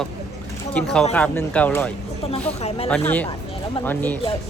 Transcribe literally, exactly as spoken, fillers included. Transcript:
กินข้าวคาบหนึ่งเก้าร้อย ตอนนั้นเขาขายไม้ละ วันนี้ ห้าบาทไงแล้วมัน วันนี้ นิดเดียว